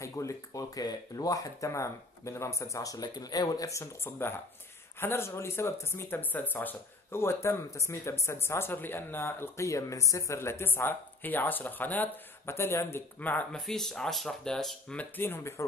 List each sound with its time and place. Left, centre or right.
0.0 s speech: left
12.5 s speech: left
13.5 s speech: centre
15.0 s speech: left